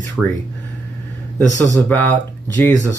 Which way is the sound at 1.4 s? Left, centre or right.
Centre.